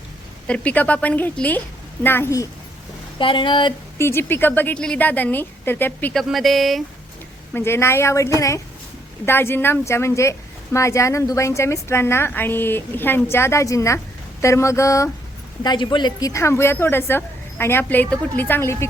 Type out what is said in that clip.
तर पिकअप आपण घेतली नाही, कारण ती जी पिकअप बघितलेली दादांनी, तर त्या पिकअपमध्ये म्हणजे नाही आवडली नाही दाजींना आमच्या, म्हणजे माझ्या नंदुबाईंच्या मिस्टरांना आणि ह्यांच्या दाजींना. तर मग दाजी बोललेत की थांबूया थोडंसं आणि आपल्या इथं कुठली चांगली पिकअप.